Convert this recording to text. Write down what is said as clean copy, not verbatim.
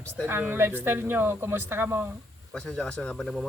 Ang lifestyle nyo, kumusta kamo? Pasensya kasi nga ba.